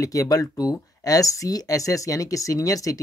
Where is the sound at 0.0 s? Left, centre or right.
Left.